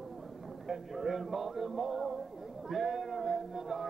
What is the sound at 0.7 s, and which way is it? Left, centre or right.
Music, centre.